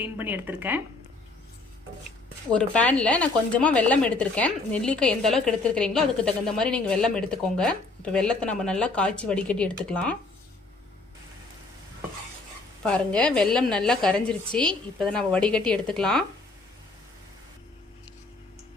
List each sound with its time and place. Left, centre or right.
0.0 s speech: centre
2.5 s speech: centre
12.8 s speech: centre